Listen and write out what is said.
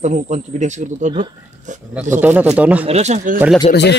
Tamo kwan video siguro to, bro. Totoo na, totoo na. Relax na. Relax na siya.